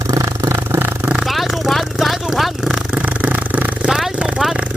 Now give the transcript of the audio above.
สายสุพรรณสายสุพรรณ สายสุพรรณ